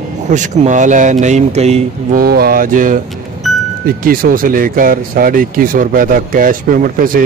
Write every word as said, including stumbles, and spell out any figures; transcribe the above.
खुश्क माल है नई मकई, वो आज इक्कीस सौ से लेकर साढ़े इक्कीस सौ रुपये तक कैश पेमेंट पे से।